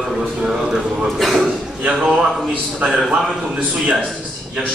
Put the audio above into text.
Обласної ради, голова комісії. Я голова комісії з питань регламенту внесу ясність. Якщо